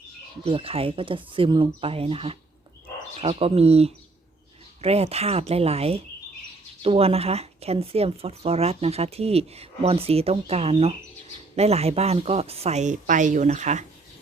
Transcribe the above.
เปลือกไข่ก็จะซึมลงไปนะคะ เขาก็มี แร่ธาตุหลาย ๆ ตัวนะคะ แคลเซียมฟอสฟอรัสนะคะ ที่บอนสีต้องการเนาะ หลาย ๆ บ้านก็ใส่ไปอยู่นะคะ